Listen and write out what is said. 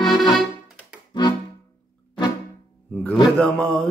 Gledam.